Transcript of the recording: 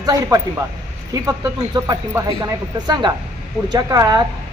जाहीर पाठिंबा. ही फक्त तुमचं पाठिंबा आहे का नाही फक्त सांगा. पुढच्या काळात.